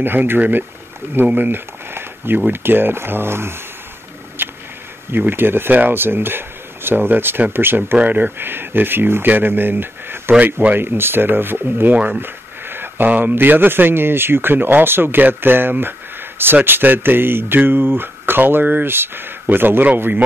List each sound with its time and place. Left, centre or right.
0.0 s speech: right
4.4 s a sound: right
5.3 s speech: right
12.2 s speech: right